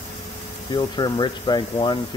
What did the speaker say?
Fuel trim rich bank 1,